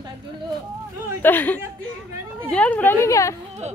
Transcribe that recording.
Jihan berani nggak?